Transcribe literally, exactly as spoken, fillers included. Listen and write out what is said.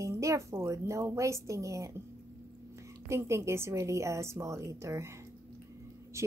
Their food, no wasting it. Ting Ting is really a small eater. She